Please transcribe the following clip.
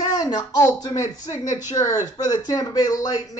10 Ultimate Signatures for the Tampa Bay Lightning.